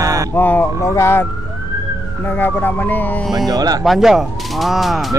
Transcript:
Oh, negara apa nama ni? Banjar lah. Banjar. Ha.